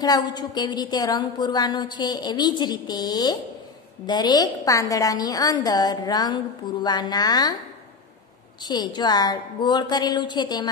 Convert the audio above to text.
શીખડાવું છું કેવી રીતે રંગ પૂરવાનો છે. એવી જ રીતે દરેક પાંદડાની અંદર રંગ પૂરવાના છે. જો આ ગોળ કરેલું છે તેમાં.